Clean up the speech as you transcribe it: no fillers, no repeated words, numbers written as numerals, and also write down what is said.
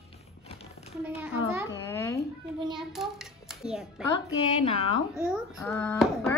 Ini punya Azam. Oke. Ini punya aku. Iya. Oke, now It looks first.